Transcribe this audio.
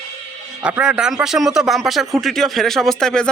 আপনারা ডান পাশের মতো বাম পাশের খুঁটিটিও ফ্রেশ অবস্থায় পেয়ে যাবেন।